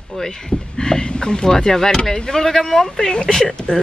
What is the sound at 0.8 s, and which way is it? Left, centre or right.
Speech, left.